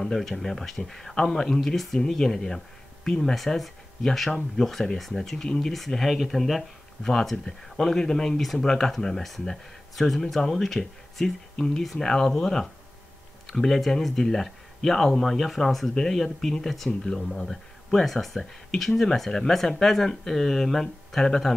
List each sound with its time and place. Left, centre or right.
0.0 s speech: centre